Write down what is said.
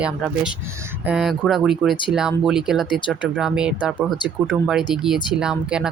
আমরা বেশ ঘোরাঘুরি করেছিলাম বলিকেলাতে চট্টগ্রামের, তারপর হচ্ছে কুটুম বাড়িতে গিয়েছিলাম, কেনা।